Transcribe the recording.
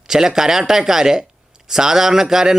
ചില കരാട്ടക്കാരെ സാധാരണക്കാരൻ.